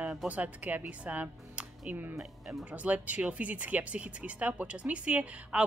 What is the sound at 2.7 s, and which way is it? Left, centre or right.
Speech, right.